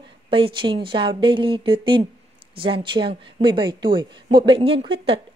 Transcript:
Beijing Zhao Daily đưa tin. Zhang Cheng, 17 tuổi, một bệnh nhân khuyết tật.